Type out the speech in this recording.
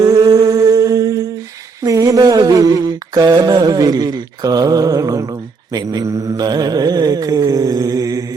നിലവിൽ കനവിൽ കാണും നിന്നഴക്.